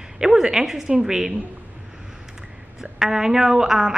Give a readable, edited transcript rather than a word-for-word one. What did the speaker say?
It was an interesting read. And I know